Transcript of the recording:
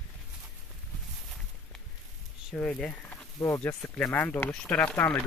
Şöyle bolca sıklamen dolu. Şu taraftan da